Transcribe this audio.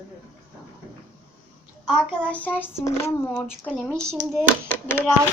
Arkadaşlar, Simge morcuk kalemi. Şimdi biraz.